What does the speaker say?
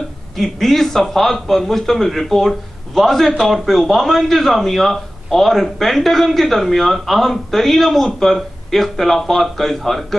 की 20 सफ़हात पर मुश्तमिल रिपोर्ट वाज़ेह तौर पर ओबामा इंतजामिया और पेंटागन के दरमियान अहम तरीन अमूर पर इख्तलाफात का इजहार।